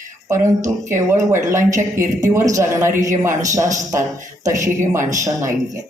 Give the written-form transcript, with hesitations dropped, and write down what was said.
परंतु केवळ वडिलांच्या कीर्तीवर जगणारी जी माणसं असतात तशी ही माणसं नाही आहेत.